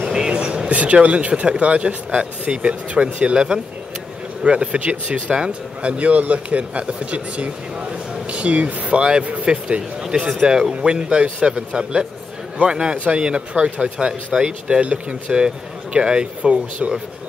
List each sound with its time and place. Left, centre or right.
0.1 s vehicle: right
0.7 s speech: right
4.5 s speech: right
9.5 s speech: right